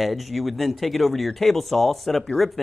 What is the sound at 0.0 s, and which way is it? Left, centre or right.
Speech, centre.